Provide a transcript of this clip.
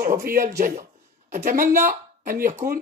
الصحفية الجاية. أتمنى أن يكون.